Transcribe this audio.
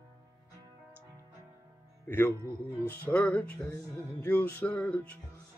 You search and you search.